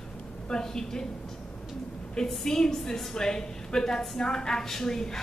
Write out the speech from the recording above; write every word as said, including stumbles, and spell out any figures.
But he didn't. It seems this way, but that's not actually